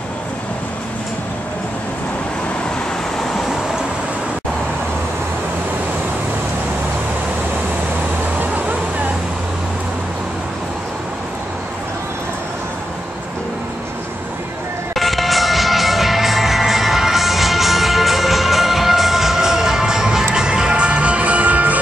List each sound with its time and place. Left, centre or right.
3.2 s vehicle: centre
15.0 s music: centre; by 21.7 s right